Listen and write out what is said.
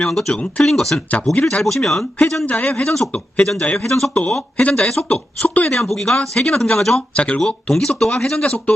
것 중 틀린 것은, 자, 보기를 잘 보시면 회전자의 회전속도, 회전자의 회전속도, 회전자의 속도, 속도에 대한 보기가 3개나 등장하죠. 자, 결국 동기속도와 회전자 속도.